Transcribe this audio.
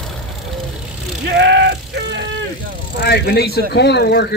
Yes! All right, we need some corner workers.